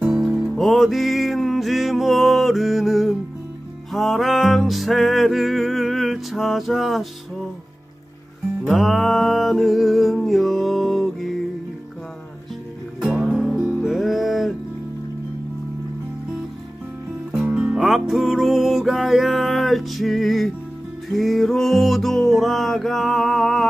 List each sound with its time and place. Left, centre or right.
0.1 s music: centre
0.6 s music: centre
8.7 s a sound: centre
13.0 s music: centre
17.3 s music: centre
17.7 s music: centre